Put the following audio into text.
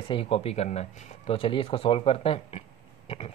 ही copy करना है। तो चलिए इसको सॉल्व करते हैं।